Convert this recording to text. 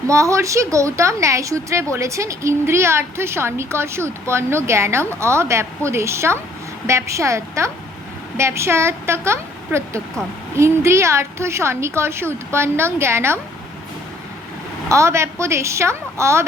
মহর্ষি গৌতম ন্যায়সূত্রে বলেছেন, ইন্দ্রিয়ার্থ সন্নিকর্ষ উৎপন্ন জ্ঞানম অব্যাপ্যদেশ্যম ব্যবসায়াত্মকম প্রত্যক্ষম। ইন্দ্রিয়ার্থ সন্নিকর্ষ উৎপন্নং জ্ঞানম অব্যাপ্যদেশ্যম।